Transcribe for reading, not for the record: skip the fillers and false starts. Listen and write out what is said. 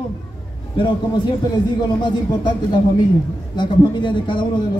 Pero como siempre les digo, lo más importante es la familia de cada uno de nosotros.